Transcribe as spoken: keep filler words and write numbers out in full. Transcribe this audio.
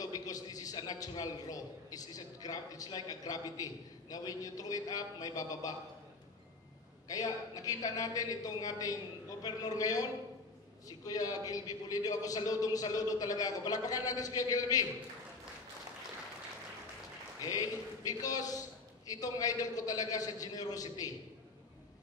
Because this is a natural law. It's, it's, a gra- it's like a gravity. Na when you throw it up, may bababa. Kaya nakita natin itong ating governor ngayon, si Kuya Gilby Pulido. Ako saludong saludo talaga ako. Palakpakan natin si Kuya Gilby. Okay? Because itong idol ko talaga sa generosity.